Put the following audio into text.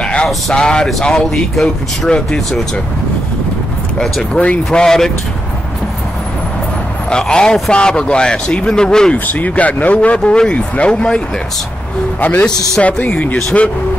The outside is all eco-constructed, so it's a green product. All fiberglass, even the roof. So you've got no rubber roof, no maintenance. I mean, this is something you can just hook.